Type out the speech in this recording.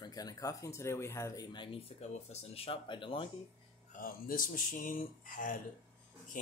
From Canon Coffee, and today we have a Magnifica with us in the shop by Delonghi. This machine had came